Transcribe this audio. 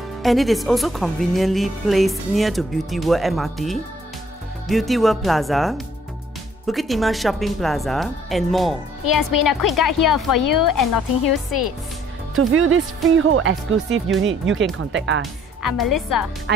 And it is also conveniently placed near to Beauty World MRT, Beauty World Plaza, Bukit Timah Shopping Plaza, and more. It has been a quick guide here for you and Notting Hill Suites. To view this freehold exclusive unit, you can contact us. I'm Melissa.